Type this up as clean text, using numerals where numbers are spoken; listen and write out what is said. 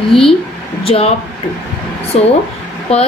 E job 2. So